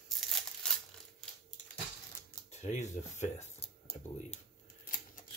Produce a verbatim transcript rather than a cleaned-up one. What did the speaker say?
Today's the fifth, I believe.